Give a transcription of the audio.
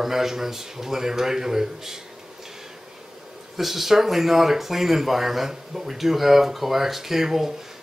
Measurements of linear regulators. This is certainly not a clean environment, but we do have a coax cable.